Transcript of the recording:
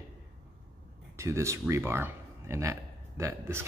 to this rebar, and that this